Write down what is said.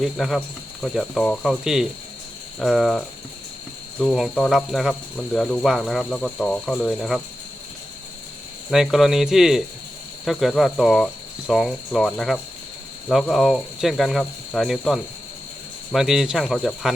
วิกนะครับ ก็จะต่อเข้าที่ รูของต้อรับนะครับ มันเหลือรูว่างนะครับ แล้วก็ต่อเข้าเลยนะครับ ในกรณีที่ ถ้าเกิดว่าต่อ 2 หลอดนะครับ เราก็เอาเช่นกันครับสายนิวตัน บางทีช่างเขาจะพัน